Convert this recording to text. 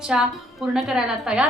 इच्छा पूर्ण करायला तयार.